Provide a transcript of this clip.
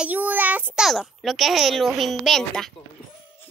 Ayudas, todo lo que se los inventa.